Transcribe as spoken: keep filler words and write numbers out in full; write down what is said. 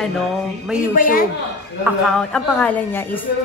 Ano, may YouTube account. Ang pangalan niya is